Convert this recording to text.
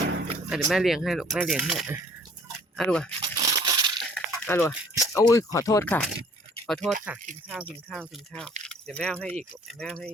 อ่ะเดี๋ยวแม่เลี้ยงให้ลูกแม่เลี้ยงให้อ่ะ อ่ะลูกอ่ะ อ่ะลูกอ่ะโอ้ยขอโทษค่ะ ขอโทษค่ะ กินข้าวกินข้าวกินข้าว เดี๋ยวแม่เอาให้อีกลูกแม่เอาให้